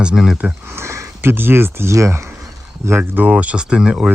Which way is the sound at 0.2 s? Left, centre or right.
Centre.